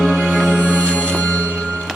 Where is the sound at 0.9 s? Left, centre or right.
Centre.